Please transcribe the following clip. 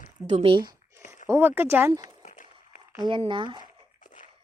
Dumi. Oh, wag ka dyan. Ayan na.